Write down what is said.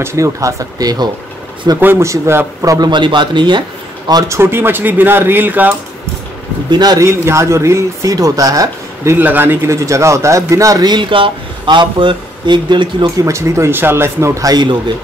मछली उठा सकते हो, इसमें कोई प्रॉब्लम वाली बात नहीं है। और छोटी मछली बिना रील का, बिना रील, यहाँ जो रील सीट होता है, रील लगाने के लिए जो जगह होता है, बिना रील का आप 1-1.5 किलो की मछली तो इंशाल्लाह इसमें उठा ही लोगे।